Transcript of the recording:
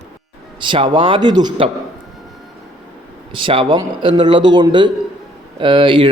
ശവാദിദുഷ്ടം, ശവം എന്നുള്ളത് കൊണ്ട്.